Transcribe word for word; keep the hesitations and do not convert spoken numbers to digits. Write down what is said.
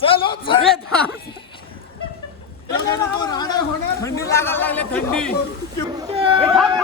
थंडी लागायला लागली, थंडी.